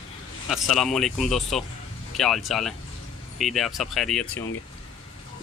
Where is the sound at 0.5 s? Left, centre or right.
Centre.